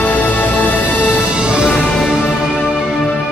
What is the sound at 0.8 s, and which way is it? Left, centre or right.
Music, centre.